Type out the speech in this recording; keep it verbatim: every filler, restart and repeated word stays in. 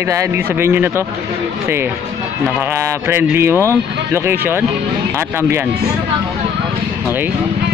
Tayo dito sa venue na to kasi napaka-friendly yung location at ambience. Okay?